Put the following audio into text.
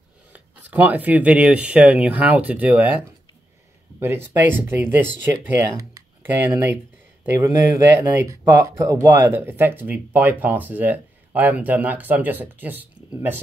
There's quite a few videos showing you how to do it, but it's basically this chip here, okay, and then they remove it and then they put a wire that effectively bypasses it. I haven't done that because I'm just messing.